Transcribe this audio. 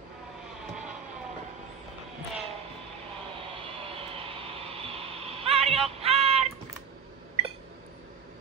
Mario Kart!